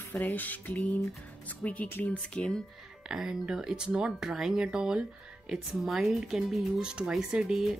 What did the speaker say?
Fresh, clean, squeaky clean skin, and it's not drying at all. It's mild, can be used twice a day.